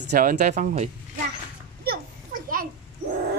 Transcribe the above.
小恩再放回。又不点。